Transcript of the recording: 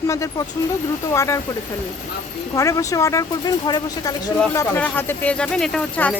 আপনাদের পছন্দ দ্রুত অর্ডার করে ফেলুন। ঘরে বসে অর্ডার করবেন, ঘরে বসে কালেকশনগুলো আপনারা হাতে পেয়ে যাবেন। এটা হচ্ছে।